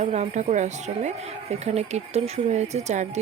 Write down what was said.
রাম ঠাকুর আশ্রমে। এখানে কীর্তন শুরু হয়েছে 4 দিন।